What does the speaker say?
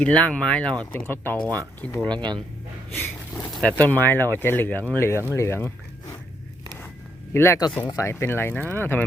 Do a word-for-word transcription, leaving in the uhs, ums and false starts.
กินร่างไม้เราจนเขาโตอ่ะ คิดดูแล้วกัน แต่ต้นไม้เราจะเหลืองเหลืองเหลือง ทีแรกก็สงสัยเป็นไรนะทำไม